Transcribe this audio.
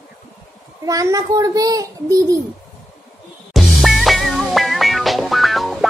রান্না করবে দিদি।